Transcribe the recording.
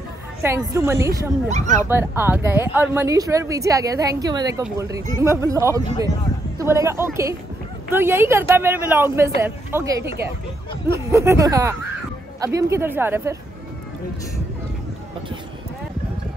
Thanks to Manish हम यहाँ पर आ गए और मनीष मेरे पीछे आ गए। Thank you, मैं देखो बोल रही थी मैं ब्लॉग में, तो बोलेगा ओके, तो यही करता है मेरे ब्लॉग में सिर्फ। ओके ठीक है। हाँ, अभी हम किधर जा रहे हैं फिर? ओके।